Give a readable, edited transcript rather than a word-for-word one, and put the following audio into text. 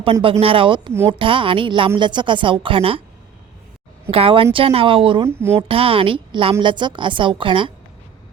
आपण बघणार आहोत मोठा आणि लांबलचक असा उखाणा. गावांच्या नावावरून मोठा आणि लांबलचक असा उखाणा.